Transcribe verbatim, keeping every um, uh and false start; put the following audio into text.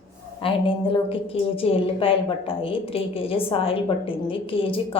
And ఇందులోకి KG ఎల్లిపాయలు పట్టాయి, three kgs oil పట్టింది, కేజీ.